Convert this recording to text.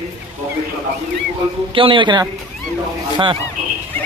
কেউ নেই ওইখানে আর। হ্যাঁ।